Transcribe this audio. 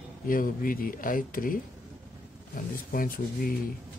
Here will be the I3, and this point will be